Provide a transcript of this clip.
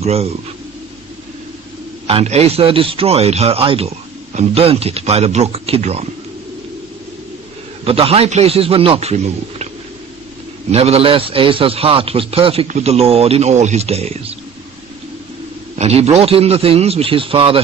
Grove. And Asa destroyed her idol, and burnt it by the brook Kidron. But the high places were not removed. Nevertheless, Asa's heart was perfect with the Lord in all his days. And he brought in the things which his father